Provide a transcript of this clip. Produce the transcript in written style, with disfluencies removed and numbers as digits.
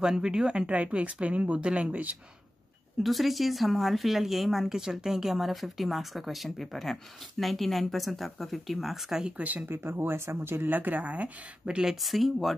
One video and try to explain in both the language. दूसरी चीज़, हम हाल फिलहाल यही मान के चलते हैं कि हमारा 50 मार्क्स का क्वेश्चन पेपर है। 99% तो आपका 50 मार्क्स का ही क्वेश्चन पेपर हो, ऐसा मुझे लग रहा है, but let's see what.